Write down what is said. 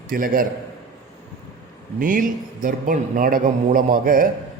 திலகர். Neil Darpan நாடகம் மூலமாக.